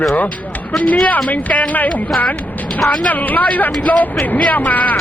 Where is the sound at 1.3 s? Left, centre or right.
Left.